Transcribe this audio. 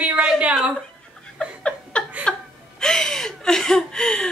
Me right now.